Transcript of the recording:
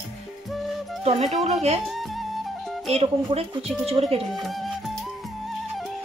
টমেটোগুলোকে এইরকম করে কুচি কুচি করে কেটে নিতে হবে।